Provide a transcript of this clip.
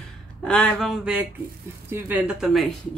Ai, vamos ver aqui. De venda também.